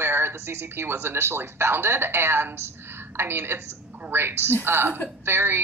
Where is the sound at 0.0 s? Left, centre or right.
Right.